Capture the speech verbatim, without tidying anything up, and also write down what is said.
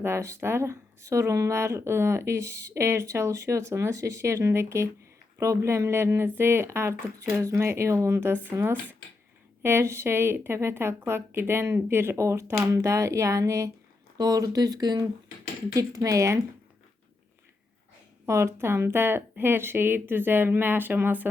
Arkadaşlar, sorunlar, iş, eğer çalışıyorsanız iş yerindeki problemlerinizi artık çözme yolundasınız. Her şey tepe taklak giden bir ortamda, yani doğru düzgün gitmeyen ortamda her şeyi düzelme aşaması.